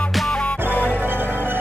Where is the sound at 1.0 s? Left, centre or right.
Right.